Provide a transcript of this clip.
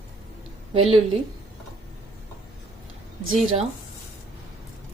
వెల్లుల్లి, జీరా.